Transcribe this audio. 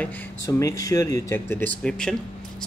So make sure you check the description.